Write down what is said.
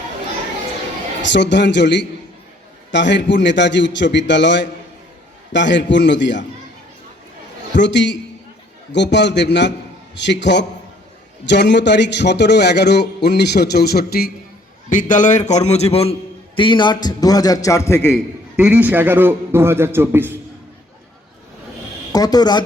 শ্রদ্ধাঞ্জলি, তাহেরপুর নেতাজি উচ্চ বিদ্যালয়, তাহেরপুর, নদিয়া। প্রতি গোপাল দেবনাথ, শিক্ষক, জন্ম তারিখ 17/11/1964, বিদ্যালয়ের কর্মজীবন 3/8/2004 থেকে 30/11/2024। কত রাত।